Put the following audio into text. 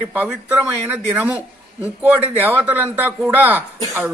పవిత్రమైన దినము. ముక్కోటి దేవతలంతా కూడా.